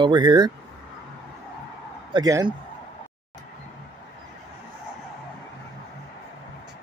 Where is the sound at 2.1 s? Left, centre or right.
Centre.